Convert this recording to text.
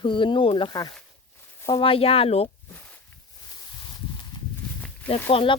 พื้นนู่นแล้วค่ะ เพราะว่าหญ้ารก แต่ก่อนเรา